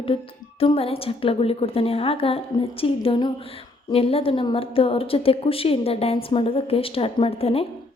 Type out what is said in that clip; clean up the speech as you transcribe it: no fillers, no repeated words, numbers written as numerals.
ತುಂಬಾ ಚಕ್ಲಗುಳ್ಳಿ ಕೊಡ್ತಾನೆ. ಆಗ ನಚ್ಚಿ ಇದ್ದವನು ಎಲ್ಲದನ್ನು ಮರೆತು ಅವ್ರ ಜೊತೆ ಖುಷಿಯಿಂದ ಡ್ಯಾನ್ಸ್ ಮಾಡೋದಕ್ಕೆ ಸ್ಟಾರ್ಟ್ ಮಾಡ್ತಾನೆ.